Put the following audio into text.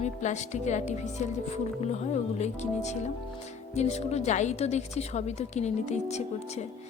আমি প্লাস্টিকের আর্টিফিশিয়াল যে ফুলগুলো হয় ওগুলোই কিনেছিলাম। জিনিসগুলো যাই তো দেখছি সবই তো কিনে নিতে ইচ্ছে করছে।